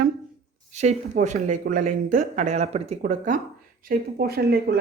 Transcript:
Shape പോർഷനിലേക്കുള്ള length അടയാളപ്പെടുത്തി കൊടുക്കാം. Shape പോർഷനിലേക്കുള്ള